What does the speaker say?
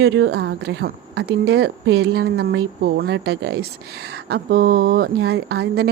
ഒരു ആഗ്രഹം, അതിന്റെ പേരിലാണ് നമ്മൾ ഈ പോണത് കേട്ടോ ഗൈസ്. അപ്പോൾ ഞാൻ ആദ്യം തന്നെ.